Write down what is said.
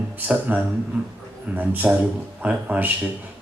നൻസാർ മാഷ്.